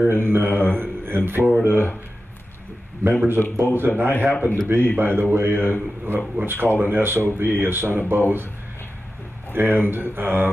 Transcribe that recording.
In Florida, members of both, and I happen to be, by the way, what's called an SOB, a son of both. And